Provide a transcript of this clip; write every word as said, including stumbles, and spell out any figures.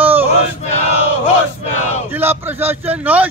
होश में आओ, होश में आओ। जिला प्रशासन होश।